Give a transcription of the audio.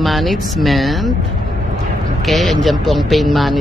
Management. Okay, andyan po ang pain management.